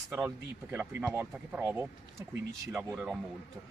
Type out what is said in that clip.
Roll dip, che è la prima volta che provo, e quindi ci lavorerò molto.